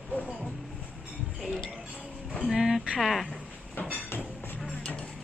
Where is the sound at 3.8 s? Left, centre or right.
Left.